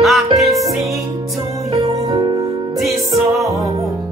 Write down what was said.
I can sing to you this song.